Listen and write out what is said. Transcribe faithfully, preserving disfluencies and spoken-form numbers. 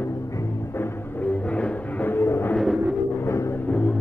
(no speech)